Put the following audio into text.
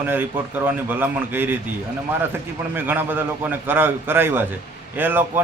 Report કરવાની ભલામણ કરી હતી અને મારા થકી પણ મેં ઘણા બધા લોકોને કરાવ્યા છે. એ લોકો.